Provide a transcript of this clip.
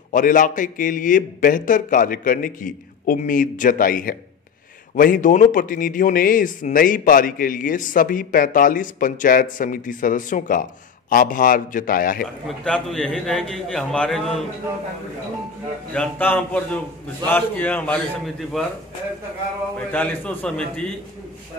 और इलाके के लिए बेहतर कार्य करने की उम्मीद जताई है। वहीं दोनों प्रतिनिधियों ने इस नई पारी के लिए सभी 45 पंचायत समिति सदस्यों का आभार जताया है। प्राथमिकता तो यही रहेगी कि हमारे जो जनता हम पर जो विश्वास किया है हमारी समिति पर, 45 समिति।